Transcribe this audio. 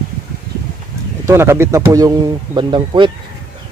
Ito, nakabit na po yung bandang puwit.